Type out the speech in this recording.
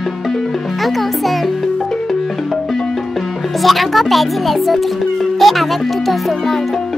Encore seul. J'ai encore perdu les autres et avec tout ce monde.